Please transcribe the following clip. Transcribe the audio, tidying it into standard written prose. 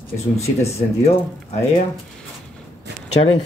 Es un 762 AEA Challenge.